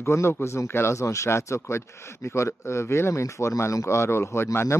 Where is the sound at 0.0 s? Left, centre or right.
Left.